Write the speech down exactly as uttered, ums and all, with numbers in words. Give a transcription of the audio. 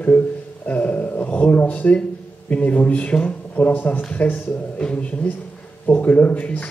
Que euh, relancer une évolution, relancer un stress euh, évolutionniste pour que l'homme puisse.